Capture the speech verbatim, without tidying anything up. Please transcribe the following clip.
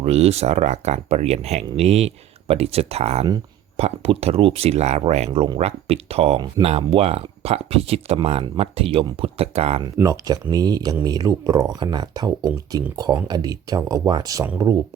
หรือศาลาการประเรียนแห่งนี้ประดิษฐาน พระพุทธรูปศิลาแรงลงรักปิดทอง นามว่าพระพิชิตมารมัธยมพุทธกาล นอกจากนี้ยังมีรูปหล่อขนาดเท่าองค์จริงของอดีตเจ้าอาวาสสองรูป